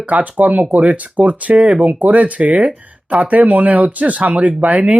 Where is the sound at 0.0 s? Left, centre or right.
Right.